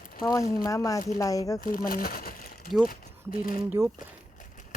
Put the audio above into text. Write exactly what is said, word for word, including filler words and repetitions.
เพราะว่าหิมะมาทีไรก็คือมัน ยุบดินมันยุบ